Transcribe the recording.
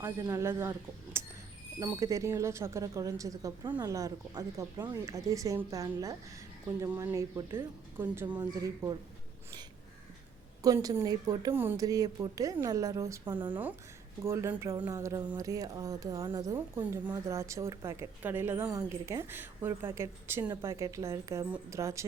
அது நல்லதாக இருக்கும். நமக்கு தெரியும்ல, சர்க்கரை குழஞ்சதுக்கப்புறம் நல்லாயிருக்கும். அதுக்கப்புறம் அதே சேம் பேனில் கொஞ்சமாக நெய் போட்டு, கொஞ்சம் முந்திரி கொஞ்சம் நெய் போட்டு முந்திரியை போட்டு நல்லா ரோஸ்ட் பண்ணணும். கோல்டன் ப்ரௌன் ஆகிற மாதிரி அது ஆனதும் கொஞ்சமாக திராட்சை ஒரு பேக்கெட், கடையில் தான் வாங்கியிருக்கேன். ஒரு பேக்கெட் சின்ன பேக்கெட்டில் இருக்க திராட்சை.